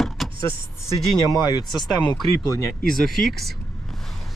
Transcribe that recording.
Сидіння мають систему кріплення Isofix.